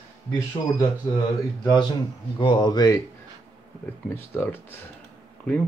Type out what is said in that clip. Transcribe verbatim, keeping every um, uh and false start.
Be sure that uh, it doesn't go away. Let me start clean.